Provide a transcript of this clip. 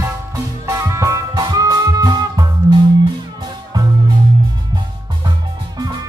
(no speech)